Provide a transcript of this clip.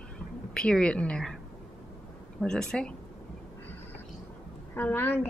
Period in there. What does it say? Around.